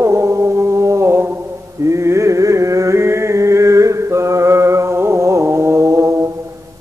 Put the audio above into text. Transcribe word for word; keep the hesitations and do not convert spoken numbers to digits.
Ή Θεό.